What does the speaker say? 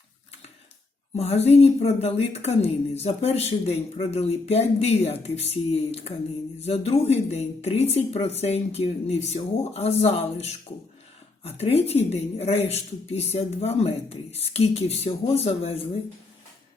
В магазині продали тканини. За перший день продали 5 дев'ятих всієї тканини, за другий день 30% не всього, а залишку. А третій день решту 52 метри. Скільки всього завезли?